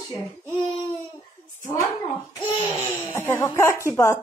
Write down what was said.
Stvarno? A kako kaki.